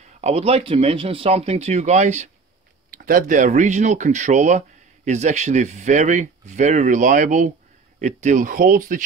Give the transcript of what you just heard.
I would like to mention something to you guys, that the original controller is actually very, very reliable. It still holds the